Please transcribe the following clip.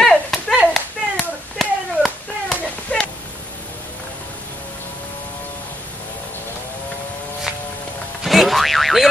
Niki.